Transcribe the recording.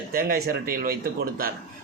தேங்காய் சிரட்டையில் வைத்து கொடுத்தார்.